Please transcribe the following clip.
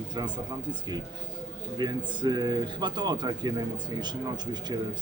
Transatlantyckiej. Więc chyba to takie najmocniejsze. No oczywiście.